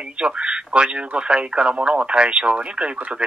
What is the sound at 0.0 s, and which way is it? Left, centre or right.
Telephone, right.